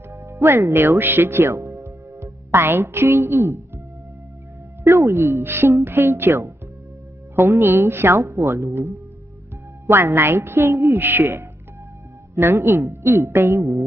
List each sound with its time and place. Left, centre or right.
0.1 s speech: right
4.8 s a woman's voice: right
10.9 s owl: right
12.4 s a woman's voice: right